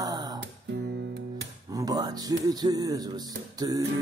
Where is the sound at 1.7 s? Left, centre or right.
Centre.